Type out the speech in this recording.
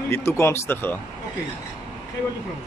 Die toekomstige. Oké. Gij wordt je vrouw.